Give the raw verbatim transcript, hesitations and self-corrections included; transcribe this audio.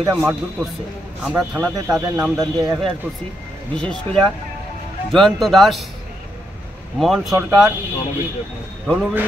এটা মারধর করছে। আমরা থানাতে তাদের নামদান দিয়ে এফআইআর করছি। বিশেষ করে জয়ন্ত দাস, মোহন সরকার, রণবীর।